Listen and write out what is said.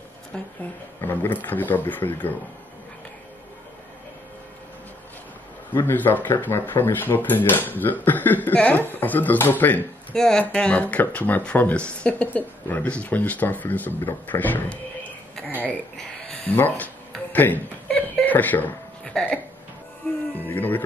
Okay. And I'm going to cut it up before you go. Okay. Good news, I've kept my promise. No pain yet, is it? I said there's no pain. Yeah. And I've kept to my promise. Right, this is when you start feeling some bit of pressure. Great. Not pain, pressure. Okay. You're going to wake